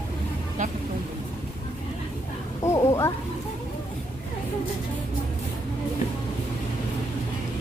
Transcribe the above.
Oo ah.